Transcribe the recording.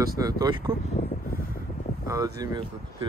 Интересную точку. Надо Диме тут.